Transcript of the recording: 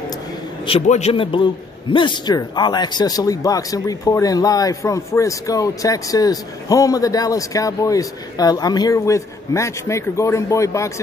It's your boy Jimmy Blue, Mr. All Access Elite Boxing, reporting live from Frisco, Texas, home of the Dallas Cowboys. I'm here with matchmaker Golden Boy Boxing.